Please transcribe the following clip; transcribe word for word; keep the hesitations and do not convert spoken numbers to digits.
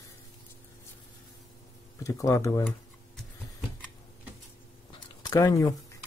Перекладываем тканью.